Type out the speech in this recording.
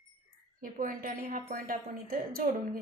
हे point आणि हा point आपण इथं जोडून घेऊ.